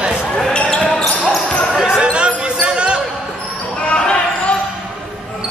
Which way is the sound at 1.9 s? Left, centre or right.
Right.